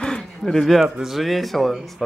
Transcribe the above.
Ребят, это же весело.